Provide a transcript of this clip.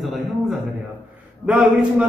있어가지고 형용사 그래요. 내가 우리 친구.